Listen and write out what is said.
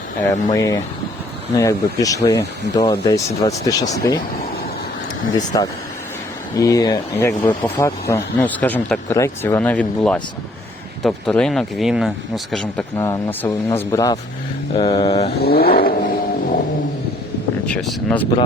Ми, ну, якби пішли до десь 26, десь так. І якби по факту, ну, скажімо так, корекція, вона відбулася. Тобто ринок, він, ну, скажімо так, назбирав.